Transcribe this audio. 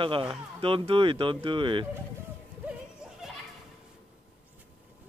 Don't do it, don't do it.